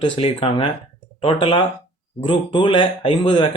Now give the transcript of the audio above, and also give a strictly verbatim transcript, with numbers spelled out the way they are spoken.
சொல்லியிருக்காங்க. டோட்டலாக குரூப் டூவில் ஐம்பது.